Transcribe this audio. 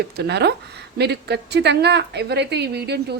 చెప్తున్నారు. మీరు ఖచ్చితంగా ఎవరైతే ఈ వీడియోని